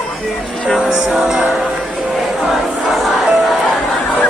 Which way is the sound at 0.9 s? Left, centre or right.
Centre.